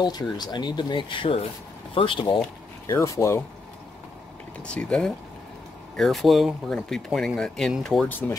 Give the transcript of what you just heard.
Filters, I need to make sure, first of all, airflow, if you can see that, airflow, we're going to be pointing that in towards the machine.